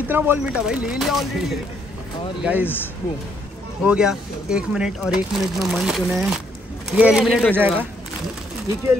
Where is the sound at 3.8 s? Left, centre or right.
Centre.